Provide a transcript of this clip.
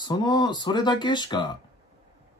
それだけしか。